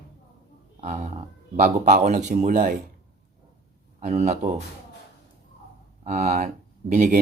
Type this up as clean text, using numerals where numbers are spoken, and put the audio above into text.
Bago pa ako nagsimula eh. Ano na to? Binigay.